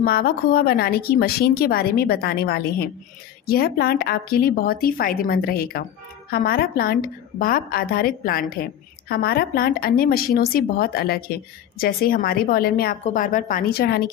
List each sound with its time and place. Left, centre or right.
0.0 s speech: left